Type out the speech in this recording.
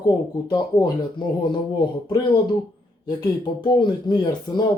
Розпаковку та огляд мого нового приладу, який поповнить мій арсенал.